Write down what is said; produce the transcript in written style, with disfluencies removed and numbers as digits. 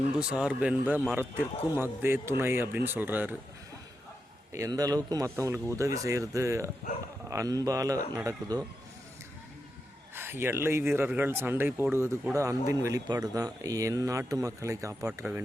அன்பு சார்பென்ப மரத்திற்கும் அஃதே துணை அப்படின்னு சொல்கிறாரு. எந்த அளவுக்கு மற்றவங்களுக்கு உதவி செய்கிறது அன்பால் நடக்குதோ, எல்லை வீரர்கள் சண்டை போடுவது கூட அன்பின் வெளிப்பாடு தான். என் நாட்டு மக்களை காப்பாற்ற வேண்டும்.